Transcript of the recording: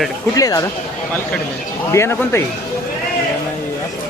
कुठले आहे दादा? बियाणं कोणतं आहे?